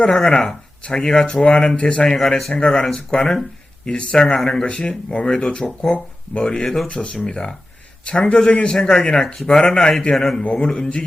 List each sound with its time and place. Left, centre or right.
0.0 s speech: centre
2.1 s speech: centre
4.4 s speech: centre
4.6 s speech: centre